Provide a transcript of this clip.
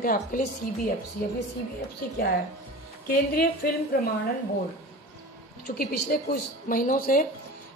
आपके लिए CBFC। अब ये CBFC क्या है? केंद्रीय फिल्म प्रमाणन बोर्ड। चूँकि पिछले कुछ महीनों से